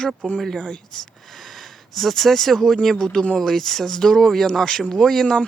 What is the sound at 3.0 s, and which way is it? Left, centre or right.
Speech, centre.